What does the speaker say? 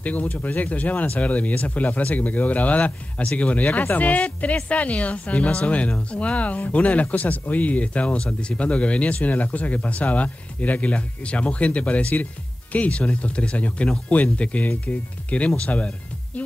Tengo muchos proyectos, ya van a saber de mí. Esa fue la frase que me quedó grabada. Así que bueno, ya acá estamos. Hace 3 años, ¿o no? Y más o menos. Wow. Una de las cosas, hoy estábamos anticipando que venías y una de las cosas que pasaba era que la llamó gente para decir, ¿qué hizo en estos 3 años? Que nos cuente, que queremos saber. Y